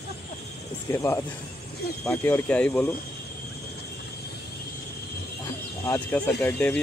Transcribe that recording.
उसके बाद बाकी और क्या ही बोलूँ। आज का सैटरडे भी।